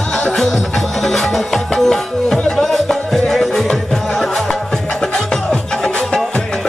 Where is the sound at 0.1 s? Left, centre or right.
Centre.